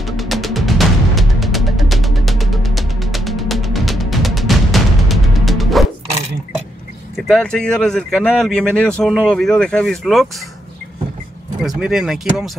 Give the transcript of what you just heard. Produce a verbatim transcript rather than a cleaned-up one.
¿Qué tal, seguidores del canal? Bienvenidos a un nuevo video de Javis Vlogs. Pues miren, aquí vamos a